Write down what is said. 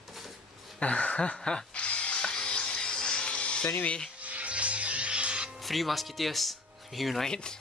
So anyway, Three Musketeers reunite.